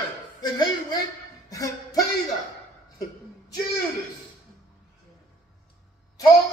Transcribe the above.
And who went? Peter, Judas, Thomas.